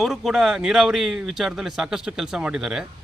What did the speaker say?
ಅವರು ಕೂಡ ನೀರಾವರಿ ವಿಚಾರದಲ್ಲಿ ಸಾಕಷ್ಟು ಕೆಲಸ ಮಾಡಿದ್ದಾರೆ.